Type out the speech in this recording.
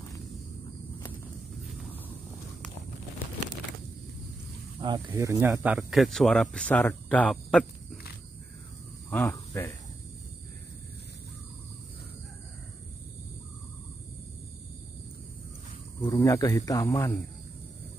Akhirnya target suara besar dapat. Oke. Burungnya kehitaman.